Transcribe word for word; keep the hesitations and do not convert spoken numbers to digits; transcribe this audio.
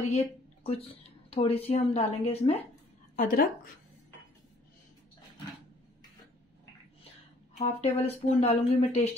ये कुछ थोड़ी सी हम डालेंगे इसमें अदरक, half table spoon डालूंगी मैं टेस्टी।